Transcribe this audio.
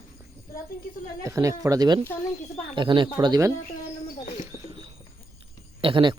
এখানে এক ফোঁটা দিবেন, এখানে এক ফোঁটা দিবেন, এখানে এক।